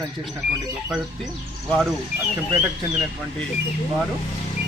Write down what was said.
చేసినటువంటి గొప్ప వ్యక్తి. వారు అచ్చంపేటకు చెందినటువంటి వారు.